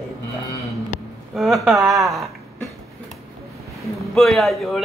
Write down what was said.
Voy a llorar.